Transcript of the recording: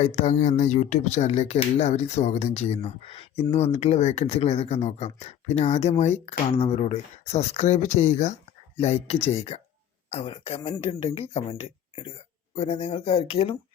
കൈത്താങ് എന്ന യൂട്യൂബ് ചാനലിലേക്ക് എല്ലാവരെയും സ്വാഗതം ചെയ്യുന്നു. ഇന്ന് വന്നിട്ടുള്ള വേക്കൻസികൾ ഏതൊക്കെ നോക്കാം. പിന്നെ ആദ്യമായി കാണുന്നവരോട് സബ്സ്ക്രൈബ് ചെയ്യുക, ലൈക്ക് ചെയ്യുക, അവർ കമൻറ്റ് ഉണ്ടെങ്കിൽ കമൻറ്റ് ഇടുക. പിന്നെ നിങ്ങൾക്ക് ആർക്കെങ്കിലും